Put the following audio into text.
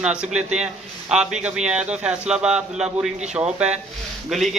मुनासिब लेते हैं। आप भी कभी आए तो फैसलाबाद अब्दुल्लापुर इनकी शॉप है, गली के।